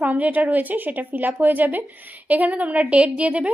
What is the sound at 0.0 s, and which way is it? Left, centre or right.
Speech, right.